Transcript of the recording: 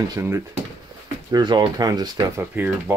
Mentioned it. There's all kinds of stuff up here.